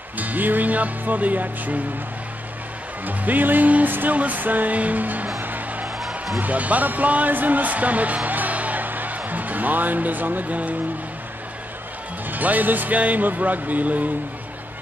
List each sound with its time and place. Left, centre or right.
0.2 s music: right
3.1 s music: right
5.9 s music: centre
6.4 s speech: right
12.3 s music: right